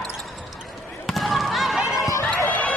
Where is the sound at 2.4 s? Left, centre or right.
Left.